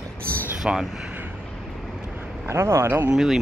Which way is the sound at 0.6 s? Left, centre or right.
Centre.